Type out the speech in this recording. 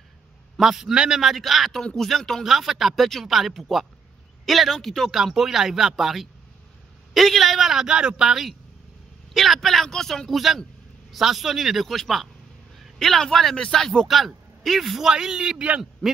Ma mère m'a dit que ah, ton cousin, ton grand frère t'appelle, tu veux parler pourquoi? Il est donc quitté au Campo, il est arrivé à Paris. Il dit qu'il arrive à la gare de Paris. Il appelle encore son cousin. Ça sonne, il ne décroche pas. Il envoie les messages vocaux. Il voit, il lit bien. Mais